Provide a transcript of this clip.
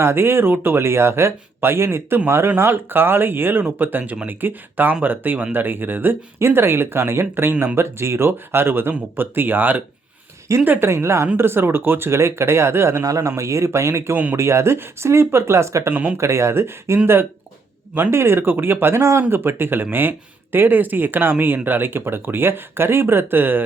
அதே ரூட்டு வழியாக பயணித்து மறுநாள் காலை 7:35 மணிக்கு தாம்பரத்தை வந்தடைகிறது. இந்த ரயிலுக்கான எண் ட்ரெயின் நம்பர் 06036. இந்த ட்ரெயினில் அன்ரிசர்வ்டு கோச்சுகளே கிடையாது. அதனால் நம்ம ஏறி பயணிக்கவும் முடியாது. ஸ்லீப்பர் கிளாஸ் கட்டணமும் கிடையாது. இந்த வண்டியில் இருக்கக்கூடிய 14 பெட்டிகளுமே third AC economy என்று அழைக்கப்படக்கூடிய கரீப் ரத்.